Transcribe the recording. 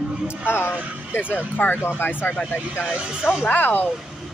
There's a car going by. Sorry about that, you guys. It's so loud.